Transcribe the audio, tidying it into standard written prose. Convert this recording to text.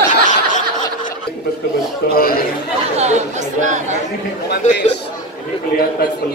Betul-betul. Romantis. Ini kelihatan.